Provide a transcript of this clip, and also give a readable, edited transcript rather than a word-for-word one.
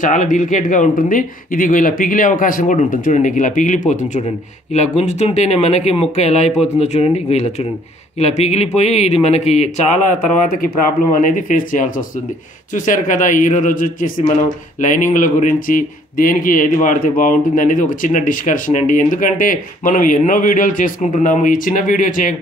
చాలా డెలికేట్గా ఉంటుంది. ఇది ఇలా పిగిలే అవకాశం కూడా ఉంటుంది చూడండి, ఇలా పిగిలిపోతుంది చూడండి. ఇలా గుంజుతుంటేనే మనకి ముక్క ఎలా అయిపోతుందో చూడండి. ఇలా చూడండి, ఇలా పిగిలిపోయి ఇది మనకి చాలా తర్వాతకి ప్రాబ్లం అనేది ఫేస్ చేయాల్సి వస్తుంది. చూశారు కదా, ఈ రోజు వచ్చేసి మనం లైనింగ్ల గురించి దేనికి ఏది వాడితే బాగుంటుంది అనేది ఒక చిన్న డిస్కషన్ అండి. ఎందుకంటే మనం ఎన్నో వీడియోలు చేసుకుంటున్నాము, ఈ చిన్న వీడియో.